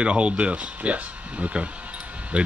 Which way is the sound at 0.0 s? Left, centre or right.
Right.